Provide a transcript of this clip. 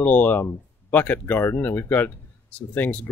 Little bucket garden, and we've got some things.